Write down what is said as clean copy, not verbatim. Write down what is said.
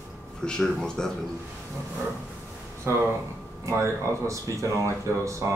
For sure, most definitely. Okay. So, like, also speaking on like your song.